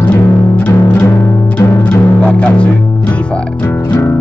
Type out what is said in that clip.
Back up to E5.